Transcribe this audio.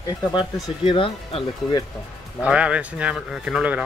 Esta parte se queda al descubierto, ¿vale? A ver, enséñame, que no lo he grabado.